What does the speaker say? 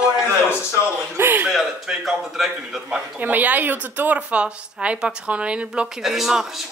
Nee, dat is hetzelfde, want je doet aan twee kanten trekken nu. Dat maakt het toch Ja, maar jij hield de toren vast. Hij pakte gewoon alleen het blokje die hij mag.